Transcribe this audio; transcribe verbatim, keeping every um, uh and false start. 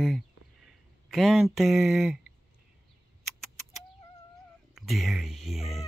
Gunther. There he is.